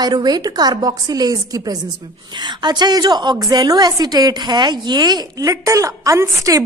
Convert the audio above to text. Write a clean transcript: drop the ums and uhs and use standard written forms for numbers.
Pyruvate carboxylase की presence में। अच्छा, ये जो ऑक्सैलो एसीटेट है ये लिटिल अनस्टेबल।